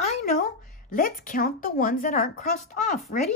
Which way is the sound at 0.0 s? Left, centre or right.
Left.